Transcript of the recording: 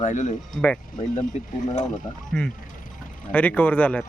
राहिलेलो आहे. बैल लंपीत पूर्ण धावला होता. रिकवर झालं.